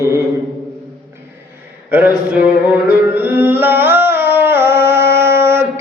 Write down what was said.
रसूलुल्लाह।